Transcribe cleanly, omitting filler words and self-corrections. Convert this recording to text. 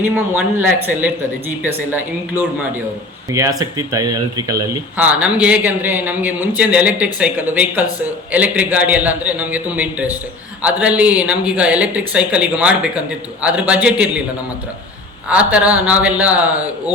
Minimum 1 lakhs ಎಲ್ಲ ಇರ್ತದೆ, GPS ಎಲ್ಲ ಇನ್ಕ್ಲೂಡ್ ಮಾಡಿ ಅವರು. ನಿಮಗೆ ಆಸಕ್ತಿ ಇತ್ತಾ ಎಲೆಕ್ಟ್ರಿಕಲ್ ಅಲ್ಲಿ? ಹಾ, ನಮ್ಗೆ ಹೇಗೆಂದ್ರೆ ನಮಗೆ ಮುಂಚೆಯಿಂದ electric cycle, vehicles, electric ಗಾಡಿ ಎಲ್ಲ ಅಂದ್ರೆ ನಮಗೆ ತುಂಬ ಇಂಟ್ರೆಸ್ಟ್. ಅದರಲ್ಲಿ ನಮ್ಗೀಗ ಎಲೆಕ್ಟ್ರಿಕ್ ಸೈಕಲ್ ಈಗ ಮಾಡ್ಬೇಕಂತಿತ್ತು, ಆದ್ರೆ ಬಜೆಟ್ ಇರಲಿಲ್ಲ ನಮ್ಮ ಹತ್ರ. ಆ ಥರ ನಾವೆಲ್ಲ.